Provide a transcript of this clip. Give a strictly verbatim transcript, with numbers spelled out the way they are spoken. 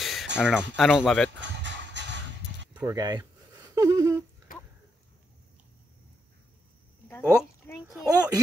I don't know. I don't love it. Poor guy. Oh, oh, he